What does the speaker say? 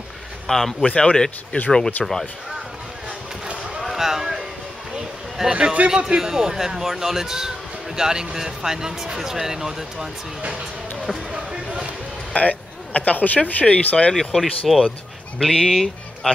Without it, Israel would survive. Wow. I don't know. I need to have more knowledge regarding the finance of Israel in order to answer you that. אתה חושב שישראל יכול לשרוד בלי